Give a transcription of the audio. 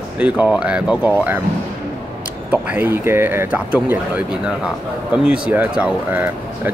呢個嗰個毒氣嘅集中營裏邊啦嚇。咁於是咧就。